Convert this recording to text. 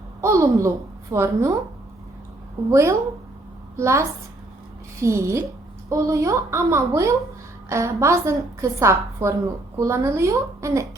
Olumlu formu will plus fiil oluyor ama will bazen kısa formu kullanılıyor. Yani.